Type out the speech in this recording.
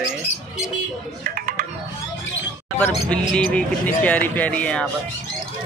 यहाँ पर बिल्ली भी कितनी प्यारी प्यारी है यहाँ पर।